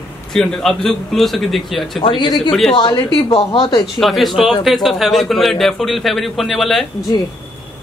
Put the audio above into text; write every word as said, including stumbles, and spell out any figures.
Three hundred आप इसको close करके देखिए अच्छे। और ये देखिए क्वालिटी बहुत अच्छी, काफी सॉफ्ट है। इसका फैब्रिक होने वाला है, डैफोडिल फैब्रिक होने वाला है जी।